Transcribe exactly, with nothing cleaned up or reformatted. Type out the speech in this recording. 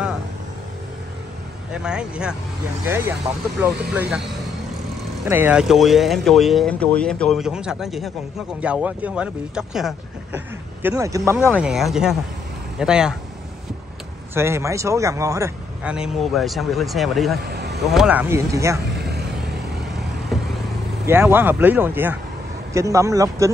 Em máy gì ha, dàn kế, dàn bọng, túp lô, túp ly nè. Cái này chùi em chùi em chùi em chùi mà chùi không sạch đó anh chị ha, còn nó còn dầu á chứ không phải nó bị chóc nha. Kính là kính bấm rất là nhẹ anh chị ha. Nhẹ tay à. Xe thì máy số gầm ngon hết rồi. Anh em mua về sang việc lên xe và đi thôi, cũng không có làm cái gì anh chị nha. Giá quá hợp lý luôn anh chị ha. Kính bấm lóc kính.